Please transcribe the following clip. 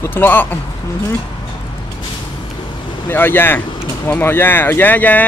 ធ្នាក់នេះឲ្យយ៉ាមកយ៉ាឲ្យយ៉ាយ៉ា។